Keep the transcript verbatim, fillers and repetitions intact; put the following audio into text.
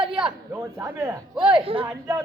யோ சாமி. ஓய். நான் அஞ்சாவது.